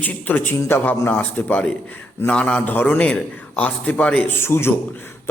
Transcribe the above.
বিচিত্র চিন্তাভাবনা আসতে পারে, নানা ধরনের আসতে পারে সুযোগ।